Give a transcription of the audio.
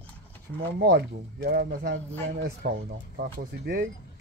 شما مال بوم. یا مثلاً بزنیم اسپاونا. تا خوسی بیای.